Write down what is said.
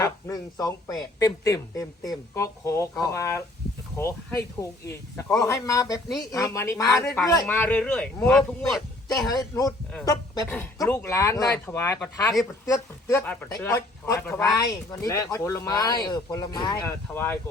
6128 เต็มเต็ม เต็มเต็ม ก็ขอเข้ามาขอให้ถูกอีกสัก ขอให้มาแบบนี้อีก มานี่ มาเรื่อย ปังๆมาเรื่อยๆ โม มาทุกงวด เจ๊ให้นุด เออ ตุ๊บแบบ ลูกหลานได้ถวายประทัด นี่ประเตือดประเตือด ประเตือด แต่อ้อย ถวายประทัด ถวายวันนี้ และผลไม้ เออผลไม้ ถวาย